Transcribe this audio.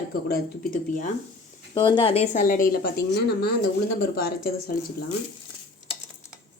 இருக்கக்கூடாது, துப்பி துப்பியாக. இப்போ வந்து அதே சல்லடையில் பார்த்திங்கன்னா நம்ம அந்த உளுந்தம்பருப்பு அரைச்சதை சலிச்சுக்கலாம்.